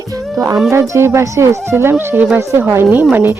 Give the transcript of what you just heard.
তো আমরা যে বাসে এসেছিলাম সেই বাসে হয়নি, মানে।